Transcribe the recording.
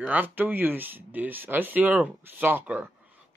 You have to use this as your soccer.